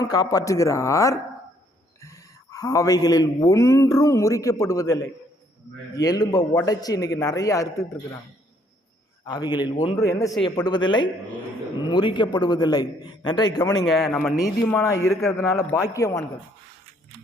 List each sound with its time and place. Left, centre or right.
0.0 s a man's voice: centre
9.2 s a man's voice: centre
13.8 s speech: centre
15.3 s a man's voice: centre